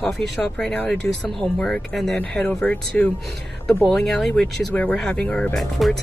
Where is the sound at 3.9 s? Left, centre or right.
Centre.